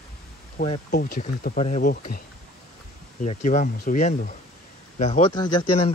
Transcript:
Pues pucha, que esto parece bosque. Y aquí vamos subiendo. Las otras ya tienen.